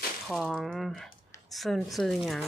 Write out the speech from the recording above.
ของ ชื่อหยัง